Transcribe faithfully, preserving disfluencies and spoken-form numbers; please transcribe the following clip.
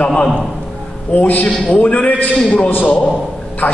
오십오 년의 친구로서.